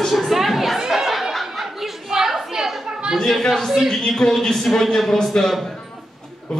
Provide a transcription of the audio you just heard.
Мне кажется, гинекологи сегодня просто.